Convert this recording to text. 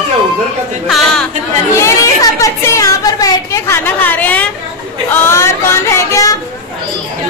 हाँ, ये रहे सब बच्चे यहाँ पर बैठ के खाना खा रहे हैं। और कौन रह गया?